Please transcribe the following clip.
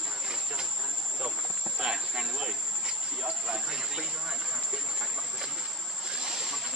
ចង់បាន សុំតែឆ្ងាញ់វើយស៊ីអត់ខ្លាញ់។ ពីរនោះហើយពីរនោះអាចបាក់ទៅទី។